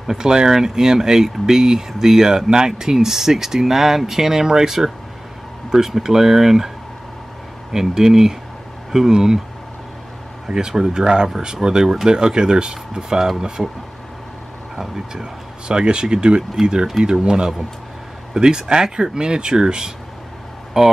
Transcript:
McLaren M8B, the 1969 Can-Am racer. Bruce McLaren and Denny Hulme, I guess, were the drivers, or they were there. Okay, there's the 5 and the 4. High detail. So I guess you could do it either one of them. But these accurate miniatures are.